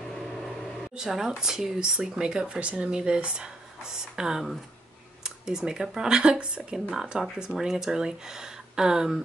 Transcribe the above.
Shout out to Sleek Makeup for sending me this these makeup products. I cannot talk this morning, it's early.